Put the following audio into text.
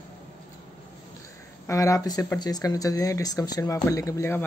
अगर आप इसे परचेज़ करना चाहते हैं डिस्क्रिप्शन में आपको लिंक मिलेगा।